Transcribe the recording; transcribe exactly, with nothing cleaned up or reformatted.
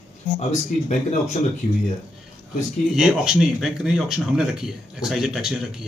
अब इसकी बैंक ने ऑक्शन रखी हुई है, तो इसकी ये ऑक्शन नहीं, बैंक ने ऑक्शन हमने रखी है, excise and tax ने रखी है।